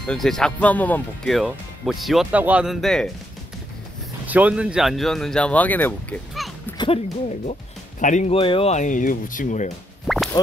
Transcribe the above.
제 작품 한 번만 볼게요. 뭐 지웠다고 하는데 지웠는지 안 지웠는지 한번 확인해 볼게. 가린 거야 이거? 가린 거예요? 아니면 이거 붙인 거예요?